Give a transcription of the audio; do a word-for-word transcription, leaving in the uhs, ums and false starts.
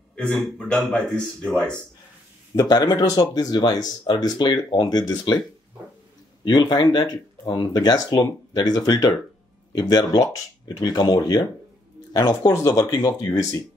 is done by this device. The parameters of this device are displayed on this display. You will find that, um, the gas flow, that is a filter, if they are blocked, it will come over here. And of course, the working of the U V C.